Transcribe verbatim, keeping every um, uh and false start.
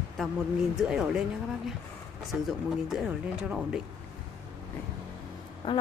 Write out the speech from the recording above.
Tầm một nghìn rưỡi đổ lên nha các bác nhé. Sử dụng một nghìn rưỡi đổ lên cho nó ổn định. Đấy.